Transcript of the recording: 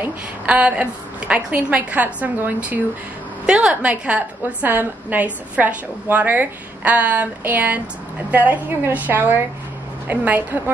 And I cleaned my cup, so I'm going to fill up my cup with some nice fresh water. And then I think I'm gonna shower. I might put more.